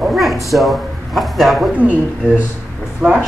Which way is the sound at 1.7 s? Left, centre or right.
Centre.